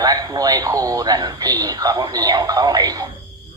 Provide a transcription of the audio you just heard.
หลักหน่วยคู่นั่นที่ของเอียงของไอ้